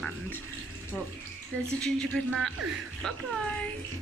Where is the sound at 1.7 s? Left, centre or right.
Centre.